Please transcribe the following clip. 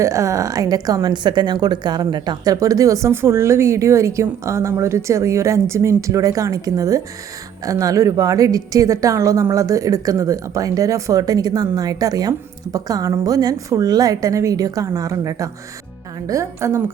അതിന്റെ കമൻസൊക്കെ ഞാൻ കൊടുക്കാറുണ്ട് കേട്ടോ. ചിലപ്പോൾ ഒരു ദിവസം ഫുള്ള് വീഡിയോ ആയിരിക്കും നമ്മളൊരു ചെറിയൊരു 5 മിനിറ്റിലൂടെ കാണിക്കുന്നത്. എന്നാലും ഒരുപാട് എഡിറ്റ് ചെയ്തിട്ടാണല്ലോ നമ്മളത് എടുക്കുന്നത്. അപ്പോൾ അതിന്റെ ഒരു എഫേർട്ട് എനിക്ക് നന്നായിട്ട് അറിയാം. അപ്പോൾ കാണുമ്പോൾ ഞാൻ ഫുള്ളായിട്ട് തന്നെ വീഡിയോ കാണാറുണ്ട് കേട്ടോ. അല്ലാണ്ട് നമുക്ക്.